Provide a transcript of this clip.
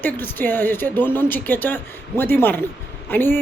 प्रत्येक दोन दोन शिक्क्याच्या मध्ये मारणं आणि.